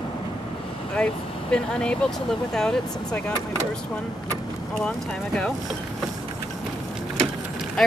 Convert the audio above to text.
I've been unable to live without it since I got my first one a long time ago. I